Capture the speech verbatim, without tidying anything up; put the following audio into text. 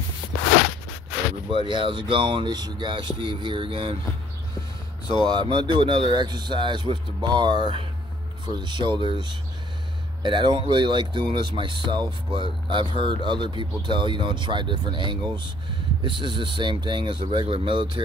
Hey everybody, how's it going? This is your guy Steve here again. So uh, I'm gonna do another exercise with the bar for the shoulders. And I don't really like doing this myself, but I've heard other people tell, you know, try different angles. This is the same thing as the regular military.